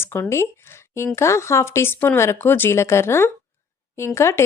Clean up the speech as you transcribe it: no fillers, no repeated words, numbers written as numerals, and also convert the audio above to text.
వేసుకోండి. ఇంకా half tea spoon వరకు జీలకర్ర, ఇంకా.